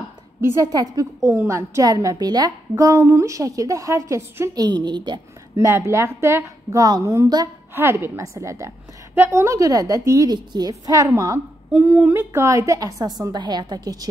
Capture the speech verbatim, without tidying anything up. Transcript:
Bizə tətbiq olunan cərimə belə qanuni şəkildə hər kəs üçün eyni idi. Məbləğ də, qanun da, hər bir məsələdə. Və ona görə də deyirik ki, fərman ümumi qayda əsasında həyata keçirilir.